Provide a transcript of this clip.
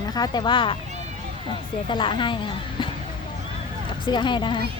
นะคะ แต่ว่า เสียสละให้ค่ะ กับเสื้อให้นะคะ